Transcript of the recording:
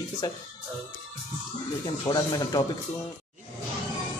ٹھیک ہے سر، لیکن تھوڑا سا میں ٹاپک توں۔